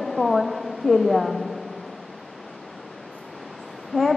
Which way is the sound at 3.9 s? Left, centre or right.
Left.